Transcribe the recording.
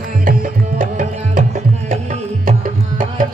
Hari गौरव मई।